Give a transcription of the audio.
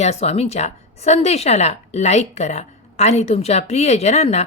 या स्वामींच्या संदेशाला लाईक करा आणि तुमच्या प्रियजनांना.